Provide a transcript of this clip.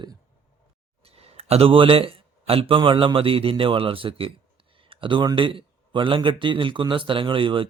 അതുപോലെ അല്പം വെള്ളം മതി ഇതിന്റെ വളർച്ചയ്ക്ക്. അതുകൊണ്ട് വെള്ളം കെട്ടി നിൽക്കുന്ന സ്ഥലങ്ങൾ ഒഴിവാക്കുക.